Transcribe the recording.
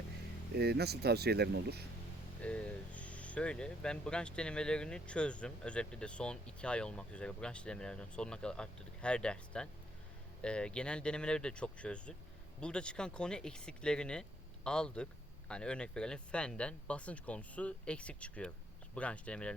Nasıl tavsiyelerin olur? Şöyle, ben branş denemelerini çözdüm. Özellikle de son 2 ay olmak üzere branş denemelerinden sonuna kadar arttırdık her dersten. Genel denemeleri de çok çözdük. Burada çıkan konu eksiklerini aldık. Hani örnek verelim, fenden basınç konusu eksik çıkıyor branş denemelerinde.